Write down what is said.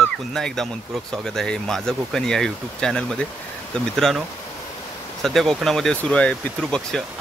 पुन्हा एकदा मनपूर्वक स्वागत आहे माझं कोकण या यूट्यूब चॅनलमध्ये. तर मित्रांनो, सध्या कोकणामध्ये सुरू आहे पितृपक्ष.